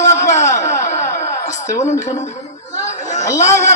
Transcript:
আকবার। আসতে বলেন কেন? আল্লাহু।